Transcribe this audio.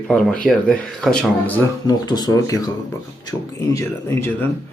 Parmak yerde kaçağımızı noktası olarak yakaladık. Bakın çok inceden inceden.